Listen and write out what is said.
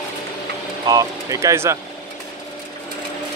好，可以盖上。